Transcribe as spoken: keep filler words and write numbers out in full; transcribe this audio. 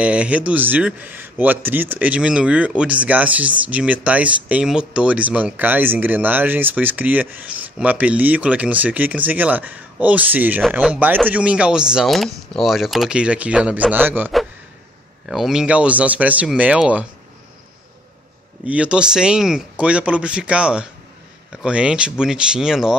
É reduzir o atrito e diminuir o desgaste de metais em motores, mancais, engrenagens, pois cria uma película que não sei o que, que não sei o que lá. Ou seja, é um baita de um mingauzão. Ó, já coloquei já aqui já na bisnaga, ó. É um mingauzão, isso parece mel, ó. E eu tô sem coisa pra lubrificar, ó. A corrente bonitinha, nova.